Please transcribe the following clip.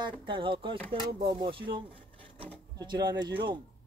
تنها کار با ماشینم که چرا نگیرم.